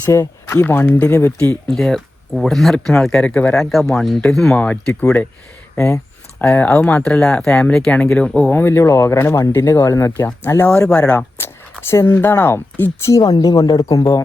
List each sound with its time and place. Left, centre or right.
0.1 s speech: left
0.6 s speech: left
1.6 s speech: centre
4.5 s speech: centre
5.7 s speech: left
6.4 s speech: centre
8.5 s speech: left
9.6 s speech: left
10.4 s speech: left
10.8 s speech: centre
11.3 s speech: left
13.1 s speech: left
13.7 s speech: left